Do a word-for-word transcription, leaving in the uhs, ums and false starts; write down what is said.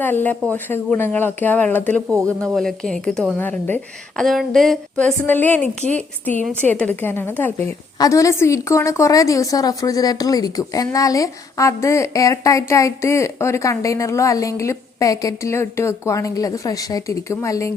നല്ല പോഷക ഗുണങ്ങളൊക്കെ ആ വെള്ളത്തിൽ പോകുന്ന പോലെയൊക്കെ എനിക്ക് തോന്നാറുണ്ട്. അതുകൊണ്ട് പേഴ്സണലി എനിക്ക് സ്റ്റീം ചെയ്തെടുക്കാനാണ് താല്പര്യം. അതുപോലെ സ്വീറ്റ് കോൺ കുറേ ദിവസം റെഫ്രിജറേറ്ററിൽ ഇരിക്കും. എന്നാൽ അത് എയർ ടൈറ്റ് ആയിട്ട് ഒരു കണ്ടെയ്നറിലോ അല്ലെങ്കിൽ പാക്കറ്റിലോ ഇട്ട് വെക്കുവാണെങ്കിൽ അത് ഫ്രഷ് ആയിട്ടിരിക്കും. അല്ലെങ്കിൽ.